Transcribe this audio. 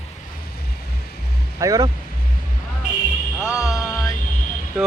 High করো। High. তো।